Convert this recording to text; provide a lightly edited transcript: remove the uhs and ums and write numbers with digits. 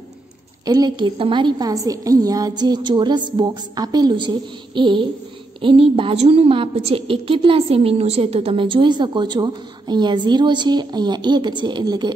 એટલે કે તમારી પાસે અહીંયા જે ચોરસ બોક્સ આપેલું છે એની બાજુનું માપ છે એ કેટલા સેમીનું છે? તો તમે જોઈ શકો છો, અહીંયા 0 છે, અહીંયા 1 છે, એટલે કે.